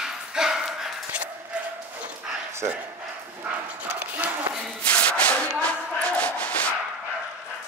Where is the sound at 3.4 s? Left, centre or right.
Centre.